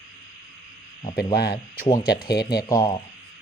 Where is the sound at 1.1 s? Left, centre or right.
Left.